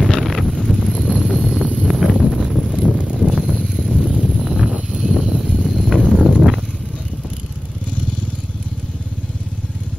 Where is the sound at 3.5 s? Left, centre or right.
Centre.